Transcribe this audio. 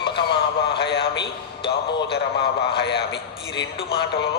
త్ర్యంబకమావాహయామి దామోదరమావాహయామి ఈ రెండు మాటలలో.